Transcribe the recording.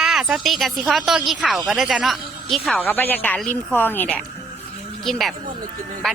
สติกับสิขอตัวกินข้าวกันเด้อจ้ะเนาะกินข้าวกับบรรยากาศริมคลองนี่แหละ กินแบบ